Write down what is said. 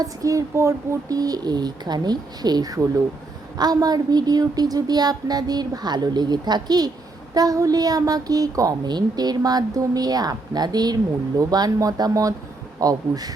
আজকের পর্বটি এইখানেই শেষ হলো। আমার ভিডিওটি যদি আপনাদের ভালো লেগে থাকে তাহলে আমাকে কমেন্টের মাধ্যমে আপনাদের মূল্যবান মতামত অবশ্যই।